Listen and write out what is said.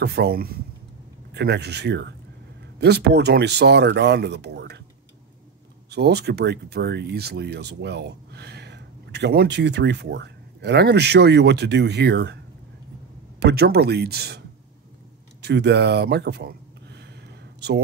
Microphone connectors here. This board's only soldered onto the board, so those could break very easily as well. But you got 1, 2, 3, 4. And I'm going to show you what to do here. Put jumper leads to the microphone. So